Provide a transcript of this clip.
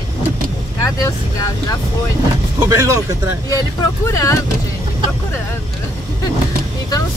Cadê o cigarro? Já foi, né? Ficou bem louco atrás. E ele procurando, gente, procurando. Então.